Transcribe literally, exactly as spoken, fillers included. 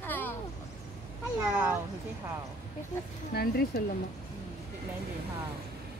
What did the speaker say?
How? He say how. நன்றி சொல்லுமா. Mm, Mandarin how?